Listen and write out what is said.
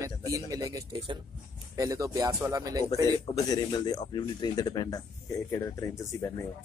तीन मिलेंगे स्टेशन, पहले तो ब्यास वाला मिलेगा। बथेरे मिलते, अपनी अपनी ट्रेन ते डिपेंड है कि केह्ड़े ट्रेन च असी बैठने।